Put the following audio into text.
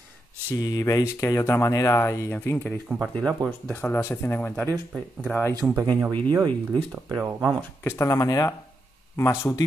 Si veis que hay otra manera y, en fin, queréis compartirla, pues dejadlo en la sección de comentarios, grabáis un pequeño vídeo y listo. Pero vamos, que esta es la manera más útil.